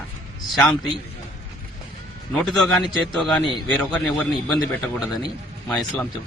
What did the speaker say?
శాంతి, నోటితో గాని చేతితో గాని వేరొకరిని ఎవరిని ఇబ్బంది పెట్టకూడదని మా ఇస్లాం చెబుతుంది.